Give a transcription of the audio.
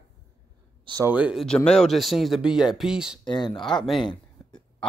So Jermell just seems to be at peace, and I